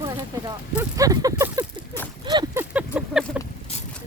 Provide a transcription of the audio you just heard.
เปิดให้ไปดอก.